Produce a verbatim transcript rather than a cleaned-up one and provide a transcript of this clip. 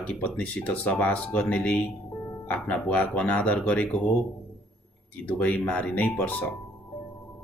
पत्नीसित सहवास गर्नेले आफ्ना बुवाको अनादर गरेको हो, ती दुवै मारिनै पर्छ।